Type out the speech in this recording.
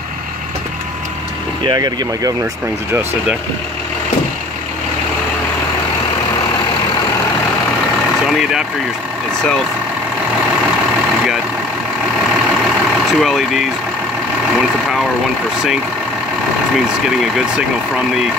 Yeah, I got to get my governor springs adjusted there. So on the adapter itself, you've got two LEDs, one for power, one for sync, which means it's getting a good signal from the